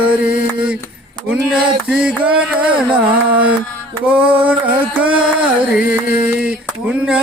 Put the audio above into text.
करी, पुण्याची गणना कोण करी, पुण्य.